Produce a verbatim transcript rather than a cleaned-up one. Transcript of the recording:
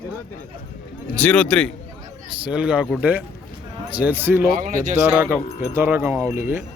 Zero three. Sale కాకుంటే జెర్సీలో పెద్ద రకం పెద్ద రకం ఆవులు ఇవి.